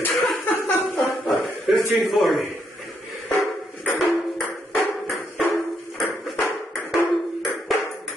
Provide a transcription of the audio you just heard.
15-40.